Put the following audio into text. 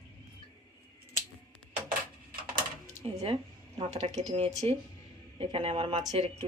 এই যে মাথাটা কেটে নিয়েছি। এখানে আমার মাছের একটু।